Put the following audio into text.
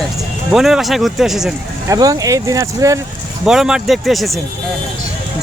বোনের বাসায় ঘুরতে এসেছেন এবং এই দিনাজপুরের বড় মাঠ দেখতে এসেছেন।